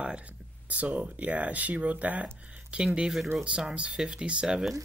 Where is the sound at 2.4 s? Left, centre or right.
Right.